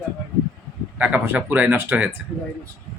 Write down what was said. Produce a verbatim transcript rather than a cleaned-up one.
টাকা পয়সা পুরাই নষ্ট হয়েছে। পুরাই নষ্ট।